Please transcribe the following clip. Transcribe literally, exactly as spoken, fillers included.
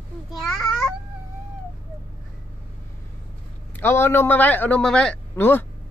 เอาเอานมมาไว้เอานมมาไว้หนู